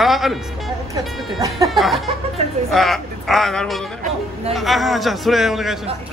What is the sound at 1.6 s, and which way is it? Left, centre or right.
Speech, centre.